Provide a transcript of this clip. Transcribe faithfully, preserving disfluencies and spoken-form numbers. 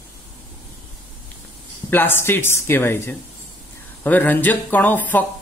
પ્લાસ્ટિડ્સ કહેવાય છે. હવે રંજક કણો ફક્ત